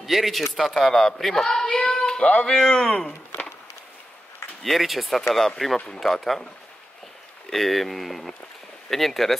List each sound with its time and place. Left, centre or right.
0.0 s a woman's voice: centre
2.2 s speech: left
2.5 s speech: centre
4.6 s a woman's voice: centre
7.4 s a woman's voice: centre